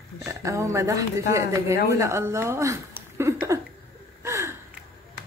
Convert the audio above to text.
اهو مدحت فيها، ده جميلة الله.